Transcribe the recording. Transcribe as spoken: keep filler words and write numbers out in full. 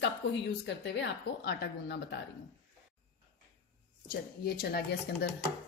Cup को ही use करते हुए आपको आटा गूंदना बता रही हूँ। चलिए ये चला गया इसके अंदर।